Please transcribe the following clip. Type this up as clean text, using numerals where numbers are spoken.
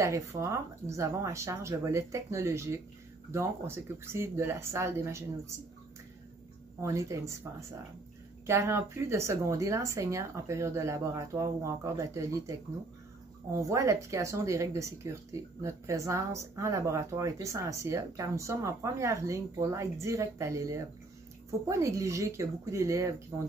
La réforme, nous avons à charge le volet technologique, donc on s'occupe aussi de la salle des machines-outils. On est indispensable. Car en plus de seconder l'enseignant en période de laboratoire ou encore d'atelier techno, on voit l'application des règles de sécurité. Notre présence en laboratoire est essentielle car nous sommes en première ligne pour l'aide directe à l'élève. Il ne faut pas négliger qu'il y a beaucoup d'élèves qui vont